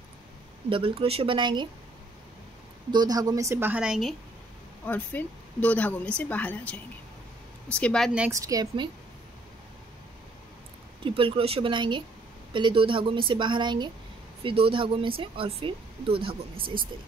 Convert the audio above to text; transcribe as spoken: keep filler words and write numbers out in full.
Double crochet बनाएंगे, दो धागों में से बाहर आएंगे और फिर दो धागों में से बाहर आ जाएंगे। उसके बाद नेक्स्ट गैप में ट्रिपल क्रोशिया बनाएंगे, पहले दो धागों में से बाहर आएंगे, फिर दो धागों में से और फिर दो धागों में से, इस तरीके।